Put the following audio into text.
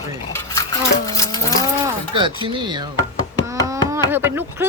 นี่ อ๋อ ผมเกิดที่นี่ครับ อ๋อ เธอเป็นลูกครึ่ง